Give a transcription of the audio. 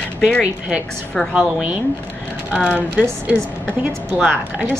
Berrypicks for Halloween. This is, I think it's black. I just